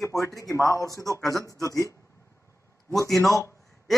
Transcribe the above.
कि पोएट्री की माँ और उसकी दो कजन जो थी वो तीनों।